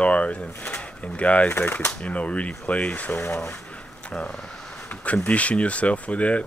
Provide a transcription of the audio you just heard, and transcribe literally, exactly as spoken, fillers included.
Stars and, and guys that could, you know, really play. So um, uh, condition yourself for that.